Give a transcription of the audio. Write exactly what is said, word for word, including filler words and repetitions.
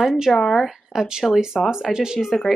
One jar of chili sauce. I just use the Great